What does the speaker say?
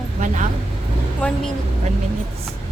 1 hour? 1 minute. 1 minute.